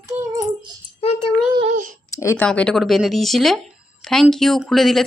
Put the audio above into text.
তুমি এই তো আমাকে এটা করে বেঁধে দিয়েছিলে, thank you, খুলে দিলে।